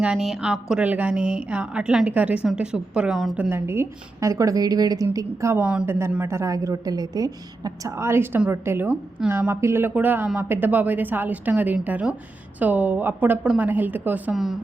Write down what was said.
కానీ ఆకుకూరలు కానీ అట్లాంటి కర్రీస్ ఉంటే సూపర్గా ఉంటుందండి. అది కూడా వేడి వేడి తింటే ఇంకా బాగుంటుంది అనమాట రాగి రొట్టెలు అయితే. నాకు చాలా ఇష్టం రొట్టెలు. మా పిల్లలు కూడా, మా పెద్ద బాబు అయితే చాలా ఇష్టంగా తింటారు. సో అప్పుడప్పుడు మన హెల్త్ కోసం.